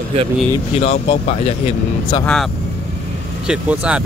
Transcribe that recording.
เพื่อมีพี่น้องป้องปายอยากเห็นสภาพ เขตโพนสะอาด.